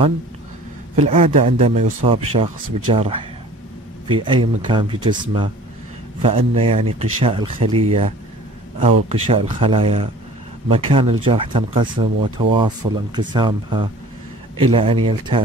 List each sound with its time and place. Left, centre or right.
0.9 s speech: centre